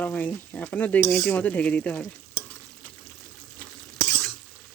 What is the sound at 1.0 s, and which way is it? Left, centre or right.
Dishes, centre.